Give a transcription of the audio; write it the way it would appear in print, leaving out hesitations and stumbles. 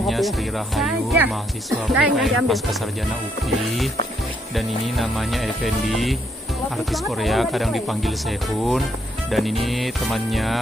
Sri Rahayu, mahasiswa PKM Pasca Sarjana UPI. Dan ini namanya Effendi, artis Korea, kadang dipanggil Sehun. Dan ini temannya.